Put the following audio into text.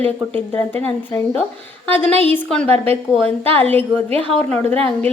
ಕೊಟ್ಟಿದ್ರಂತೆ ನನ್ನ ಫ್ರೆಂಡು, ಅದನ್ನು ಈಸ್ಕೊಂಡು ಬರಬೇಕು ಅಂತ ಅಲ್ಲಿಗೆ ಹೋದ್ವಿ. ಅವ್ರು ನೋಡಿದ್ರೆ ಅಂಗಡಿ.